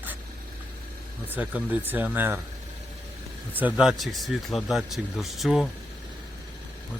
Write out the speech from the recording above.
Оце кондиціонер. Оце датчик світла, датчик дощу.